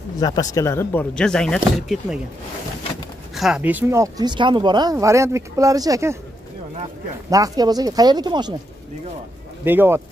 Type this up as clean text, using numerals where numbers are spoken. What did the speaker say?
Запаска lari bor, ja zaynab chirib ketmagan. Ha, 5600 kami bor, ha? Variant biklarichi, aka? Yo'q, naqdga. Naqdga bo'lsa, qayerdagi mashina? Bekobod. Bekobod.